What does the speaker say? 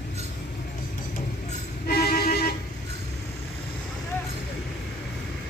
(no speech)